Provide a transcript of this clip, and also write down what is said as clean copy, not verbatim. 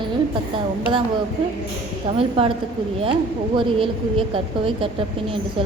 9ஆம் வகுப்பு தமிழ் பாடத்துக்குரிய ஒவ்வொரு இயலுக்குரிய கற்பவை கற்றபின் என்று.